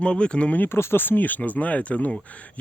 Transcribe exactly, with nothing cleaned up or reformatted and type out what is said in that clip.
Штурмовик, ну, мені просто смішно, знаєте, ну.